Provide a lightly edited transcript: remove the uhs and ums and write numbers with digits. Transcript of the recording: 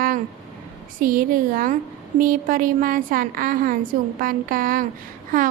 าง สีเหลือง มีปริมาณสารอาหารสูงปานกลาง หาก